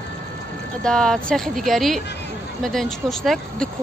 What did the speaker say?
Да цехи дигарӣ медонед чӣ кор шуда? Ду.